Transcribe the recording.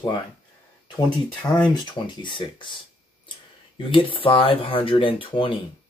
20 times 26. You get 520.